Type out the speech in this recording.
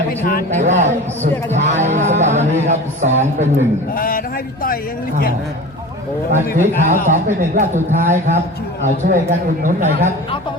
รอบสุดท้ายสำหรับวันนี้ครับ2เป็น1 ต้องให้พี่ต้อยยังเรียก บัตรสีขาว2เป็น1รอบสุดท้ายครับเอาช่วยกันอุดหนุนหน่อยครับ เอาตรง